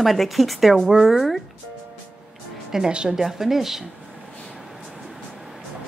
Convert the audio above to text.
Somebody that keeps their word, then that's your definition.